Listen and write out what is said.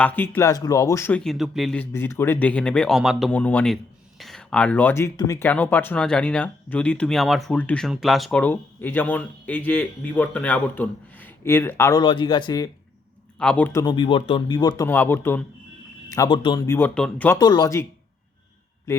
বাকি ক্লাসগুলো অবশ্যই কিন্তু প্লেলিস্ট ভিজিট করে দেখে নেবে অমাধ্যম অনুমানের। আর লজিক তুমি কেন পারছো না জানি না, যদি তুমি আমার ফুল টিউশন ক্লাস করো, এই যেমন এই যে বিবর্তনে আবর্তন, এর আরও লজিক আছে, আবর্তন ও বিবর্তন, বিবর্তন ও আবর্তন, আবর্তন বিবর্তন, যত লজিক। প্লে।